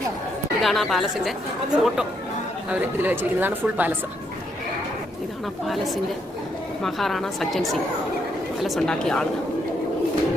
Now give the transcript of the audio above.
ഇതാണ് ആ പാലസിന്റെ ഫോട്ടോ അവർ ഇതിൽ വെച്ചിരിക്കുന്നത്. ഇതാണ് ഫുൾ പാലസ്. ഇതാണ് ആ പാലസിന്റെ മഹാറാണ സജ്ജൻ സിംഗ് പാലസ് ഉണ്ടാക്കിയ ആൾ.